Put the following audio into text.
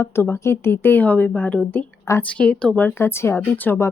তোমাকে দিতেই হবে মা নন্দী, আজকে তোমার কাছে আমি জবাব।